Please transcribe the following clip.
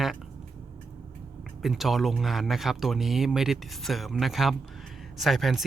เป็นจอโรงงานนะครับ ตัวนี้ไม่ได้ติดเสริมนะครับ ใส่แผ่น